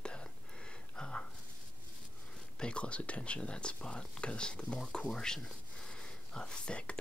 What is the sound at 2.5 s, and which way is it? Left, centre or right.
Speech, centre.